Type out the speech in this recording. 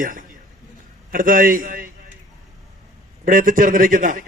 അടുത്തതായി ഇവിടെ എത്തിച്ചേർന്നിരിക്കുന്ന.